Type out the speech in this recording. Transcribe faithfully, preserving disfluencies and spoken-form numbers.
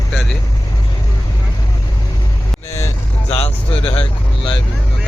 Factory, এখানে জাহাজ তৈরি হয় খুলনায় বিভিন্ন।